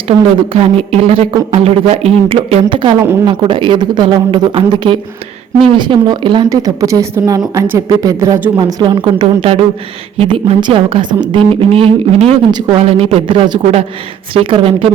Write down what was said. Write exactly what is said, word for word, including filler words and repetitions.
ఇష్టం లేదు. కానీ ఇల్లరికం అల్లుడిగా ఈ ఇంట్లో ఎంతకాలం ఉన్నా కూడా ఎదుగుదల ఉండదు. అందుకే నీ విషయంలో ఇలాంటి తప్పు చేస్తున్నాను అని చెప్పి పెద్దరాజు మనసులో అనుకుంటూ ఉంటాడు. ఇది మంచి అవకాశం, దీన్ని వినియో వినియోగించుకోవాలని పెద్దరాజు కూడా శ్రీకర్ వెనకే.